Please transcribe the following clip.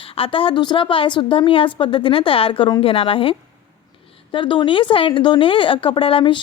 आता हा दुसरा पायसुद्धा मी याच पद्धतीने तयार करून घेणार आहे. तर दोन्ही कपड्याला मी.